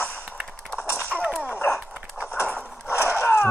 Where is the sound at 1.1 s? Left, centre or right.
Centre.